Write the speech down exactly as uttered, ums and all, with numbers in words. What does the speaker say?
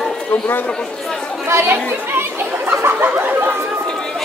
Τον πρόεδρο.